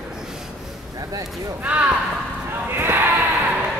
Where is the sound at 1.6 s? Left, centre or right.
Right.